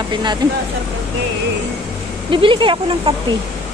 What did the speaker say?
Kape natin. Bibili kaya ako ng kape.